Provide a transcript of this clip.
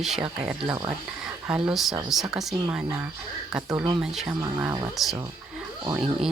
Siya kay adlaw halos sa usa ka semana katulo man siya mangawat. So o.